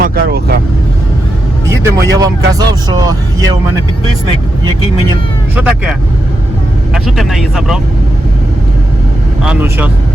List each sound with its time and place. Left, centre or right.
0.0 s speech: right
1.8 s speech: centre
5.5 s speech: centre
9.4 s speech: centre